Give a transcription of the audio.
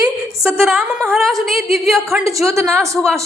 સતરામ મહારાજની દિવ્ય અખંડ જ્યોતના શુભ.